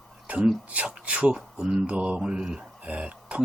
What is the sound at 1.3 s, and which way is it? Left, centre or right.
Speech, centre.